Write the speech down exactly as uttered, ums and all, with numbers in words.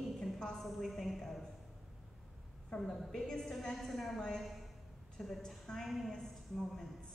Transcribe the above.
Can possibly think of. From the biggest events in our life to the tiniest moments.